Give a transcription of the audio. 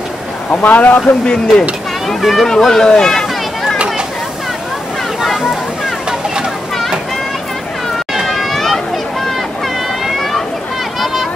เอามาแล้วเครื่องบินดิเครื่องบินล้วนๆเลย